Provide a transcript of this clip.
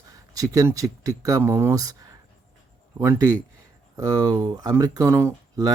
Chicken tikka momos వంటి అమెరికనో.